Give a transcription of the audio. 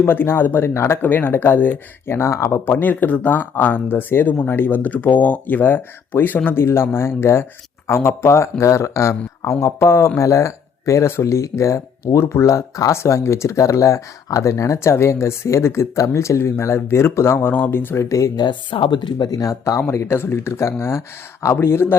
பார்த்தீங்கன்னா அது மாதிரி நடக்கவே நடக்காது. ஏன்னா அவள் பண்ணியிருக்கிறது தான் அந்த சேது முன்னாடி வந்துட்டு போவோம். இவ பொய் சொன்னது இல்லாமல் இங்கே அவங்க அப்பா இங்கே அவங்க அப்பா மேலே பேரை சொல்லி இங்கே ஊர் ஃபுல்லாக காசு வாங்கி வச்சுருக்காருல்ல, அதை நினச்சாவே எங்கள் சேதுக்கு தமிழ் செல்வி மேலே வெறுப்பு தான் வரும் அப்படின்னு சொல்லிட்டு இங்கே சாபத்திரியும் பார்த்தீங்கன்னா தாமரை கிட்ட சொல்லிக்கிட்டு இருக்காங்க. அப்படி இருந்தால்.